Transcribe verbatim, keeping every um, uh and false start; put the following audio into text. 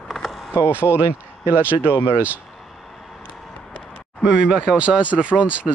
Power folding electric door mirrors. Moving back outside to the front, there's